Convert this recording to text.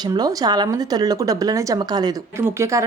విషయంలో చాలా మంది తల్లులకు డబ్బులు అనేవి జమ కాలేదు. ముఖ్య కారణం.